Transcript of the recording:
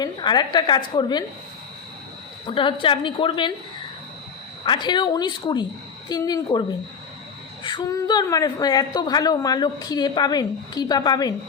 আর একটা কাজ করবেন, ওটা হচ্ছে আপনি করবেন 18, 19, 20, 3 দিন করবেন। সুন্দর মানে এত ভালো মা লক্ষ্মীর এ পাবেন, কৃপা পাবেন।